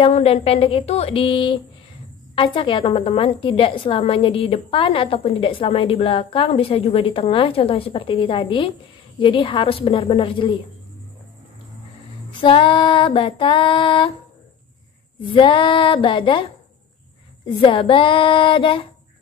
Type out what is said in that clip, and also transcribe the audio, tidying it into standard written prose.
Dan pendek itu diacak ya teman-teman, tidak selamanya di depan ataupun tidak selamanya di belakang, bisa juga di tengah, contohnya seperti ini tadi. Jadi harus benar-benar jeli. Sabata, zabada, zabada.